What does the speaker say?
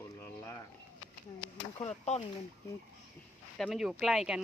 คนละราก มันคนละต้นกันแต่มันอยู่ใกล้กัน